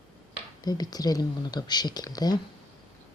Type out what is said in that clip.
Ve bitirelim bunu da bu şekilde.